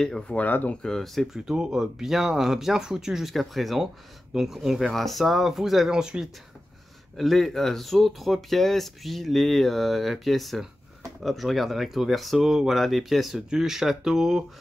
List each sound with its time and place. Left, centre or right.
0.0 s speech: centre
0.4 s speech: left
0.8 s speech: centre
1.3 s speech: centre
5.9 s speech: centre
7.2 s speech: centre